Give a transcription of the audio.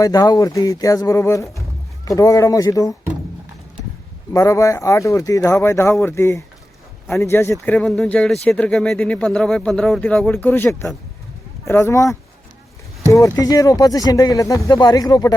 Bye 10वरती, त्याचबरोबर फुटवा गडा मावशी तो 12 बाय 8वरती, 10 बाय 10वरती आणि ज्या शेतकरी बंधूंच्याकडे क्षेत्र कमी आहे त्यांनी 15 बाय 15वरती लागवड करू शकतात. राजमा, ते वरती जे रोपाचं शेंडं गेलेत ना, तिथं बारीक रोपं.